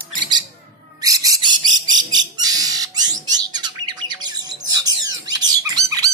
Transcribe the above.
(no speech)